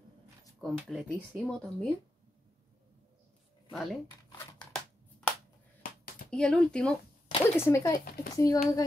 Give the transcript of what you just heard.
Completísimo también. ¿Vale? Y el último. ¡Uy, que se me cae! Que se me iban a caer.